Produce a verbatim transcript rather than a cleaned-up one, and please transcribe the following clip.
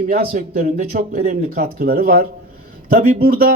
Kimya sektöründe çok önemli katkıları var. Tabii burada.